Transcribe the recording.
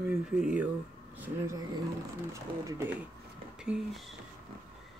Video as soon as I get home from school today. Peace.